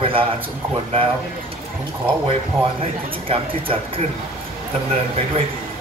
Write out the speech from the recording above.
เวลาอันสมควรแล้ว ผมขออวยพรให้กิจกรรมที่จัดขึ้น ดำเนินไปด้วยดี